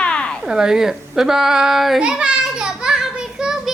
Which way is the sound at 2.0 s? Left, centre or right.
Centre.